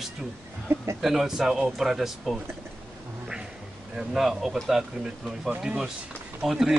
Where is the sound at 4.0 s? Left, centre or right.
Centre.